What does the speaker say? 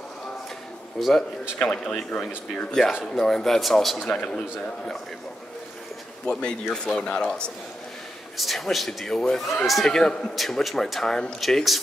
What was that? It's kind of like Elliot growing his beard. Yeah, no, and that's awesome. He's not going to lose that. No, he won't. What made your flow not awesome? It's too much to deal with. It was taking up too much of my time. Jake's